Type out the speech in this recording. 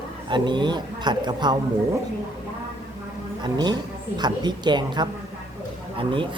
อันนี้ผัดกะเพราหมู อันนี้ผัดพริกแกงครับ อันนี้